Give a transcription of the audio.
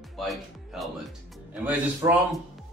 Bike Helmet. And where is this from?